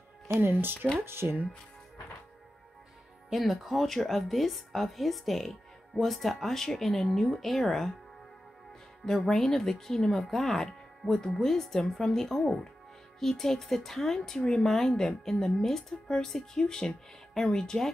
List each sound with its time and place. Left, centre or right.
0.4 s speech: right
0.9 s speech: right
3.3 s speech: centre
9.3 s speech: centre